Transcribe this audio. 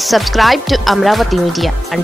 Subscribe to Amravati Media and